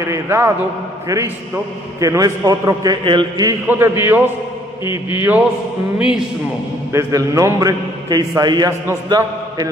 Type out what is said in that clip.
Heredado Cristo, que no es otro que el Hijo de Dios y Dios mismo, desde el nombre que Isaías nos da en